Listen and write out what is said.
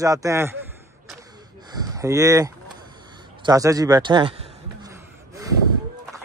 जाते हैं। ये चाचा जी बैठे हैं।